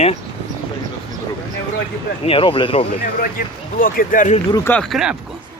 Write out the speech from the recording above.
Ні? Вони вроді би, Ні, роблять, роблять. Вони вроді блоки держать в руках крепко.